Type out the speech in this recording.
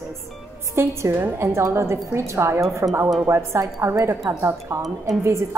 Stay tuned and download the free trial from our website arredocad.com and visit